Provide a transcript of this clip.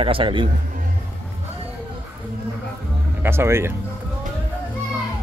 La casa qué linda. La casa bella.